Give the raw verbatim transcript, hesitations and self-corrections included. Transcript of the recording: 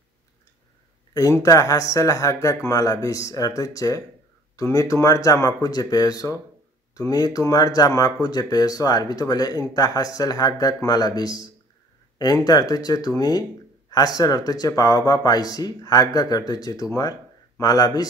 ইনতা হাসেল হাগ্গাক মালাবিস অর্থ হচ্ছে তুমি তোমার জামা খুঁজে পেয়েছো। তুমি তোমার জামা খুঁজে পেয়েছো আরবিতে বলে ইনতা হাসেল হাগ্গাক মালাবিস। ইনতা অর্থ হচ্ছে তুমি, হাসেল অর্থ হচ্ছে পাওয়া বা পাইছি, হাগ্গাক অর্থ হচ্ছে তোমার, মালাবিস।